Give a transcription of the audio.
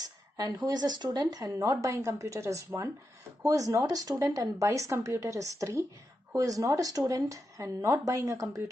And who is a student and not buying computer is 1. Who is not a student and buys computer is 3. Who is not a student and not buying a computer